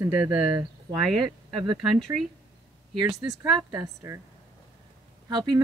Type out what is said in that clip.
Into the quiet of the country, here's this Cropduster, helping the